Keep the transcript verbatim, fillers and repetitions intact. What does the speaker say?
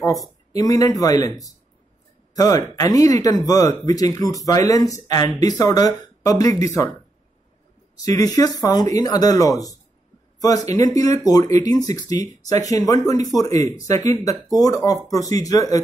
Of imminent violence. Third, any written work which includes violence and disorder, public disorder. Seditious found in other laws. First, Indian Penal Code eighteen sixty, Section one twenty-four A. Second, the Code of Procedure, uh,